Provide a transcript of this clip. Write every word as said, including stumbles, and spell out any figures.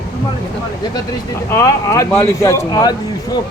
આ આ ચુમ્માલીસ દિવસો આ દિવસો.